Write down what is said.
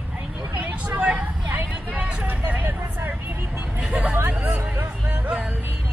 I need to make sure that the roots are really deep in the mud so it will really.